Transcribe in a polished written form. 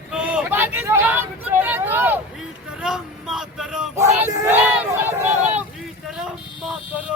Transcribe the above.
పాకిస్తాన్ కుత్తే को। ఈతరం మాతరం. వందే మాతరం. ఈతరం మాతరం.